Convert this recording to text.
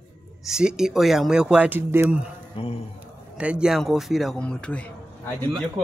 CEO yamwekwatiddemu. Tajja nkofiira ku mutwe.